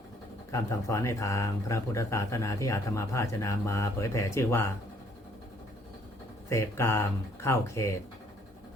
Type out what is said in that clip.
คำสั่งสอนในทางพระพุทธศาสนาที่อาตมาภาพจะนำมาเผยแผ่ชื่อว่า เสพกามเข้าเขต